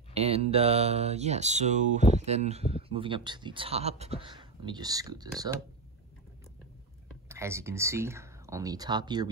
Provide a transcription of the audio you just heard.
And yeah, so then moving up to the top, let me just scoot this up. As you can see on the top here,